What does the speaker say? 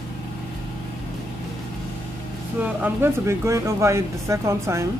So I'm going to be going over it the second time.